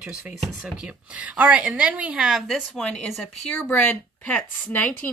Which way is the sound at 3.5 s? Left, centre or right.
Centre.